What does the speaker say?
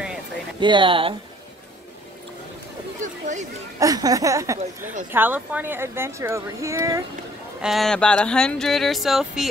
Right now. Yeah. Just crazy. California Adventure over here, and about 100 or so feet.